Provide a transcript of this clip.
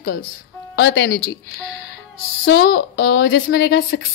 Earth energy. So जैसे मैंने कहा।